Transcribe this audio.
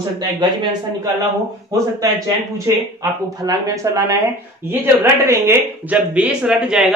सकता है गज में आंसर निकालना हो, हो सकता है चैन पूछे, आपको फलांग में आंसर लाना है। ये जब रट लेंगे, जब बेस रट जाएगा।